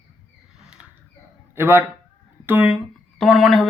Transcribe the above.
এবার তোমার মনে হবে।